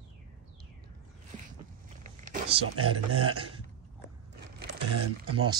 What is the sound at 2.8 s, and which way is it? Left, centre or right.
Speech, right.